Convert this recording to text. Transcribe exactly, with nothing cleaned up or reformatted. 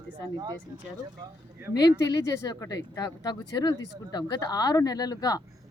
దిశానిర్దేశించారు. మేము తెలియజేసే ఒకటి, తగు చర్యలు తీసుకుంటాం. గత ఆరు నెలలుగా.